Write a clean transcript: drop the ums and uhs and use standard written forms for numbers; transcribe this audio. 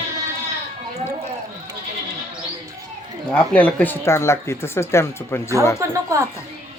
आपल्याला कशी ताण लागते तसंच त्यांचं पण जीव असतं. खाऊ पण नको आता.